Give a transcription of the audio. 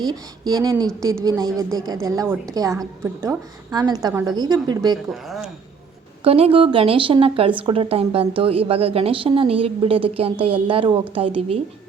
ಏನೇನು ಇಟ್ಟಿದ್ವಿ ನೈವೇದ್ಯಕ್ಕೆ ಅದೆಲ್ಲ ಒಟ್ಟಿಗೆ ಹಾಕ್ಬಿಟ್ಟು ಆಮೇಲೆ ತಗೊಂಡೋಗಿ ಈಗ ಬಿಡಬೇಕು. ಕೊನೆಗೂ ಗಣೇಶನ ಕಳಿಸ್ಕೊಡೋ ಟೈಮ್ ಬಂತು. ಇವಾಗ ಗಣೇಶನ ನೀರಿಗೆ ಬಿಡೋದಕ್ಕೆ ಅಂತ ಎಲ್ಲರೂ ಹೋಗ್ತಾ ಇದ್ದೀವಿ.